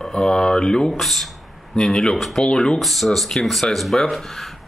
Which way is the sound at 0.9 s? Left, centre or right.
Centre.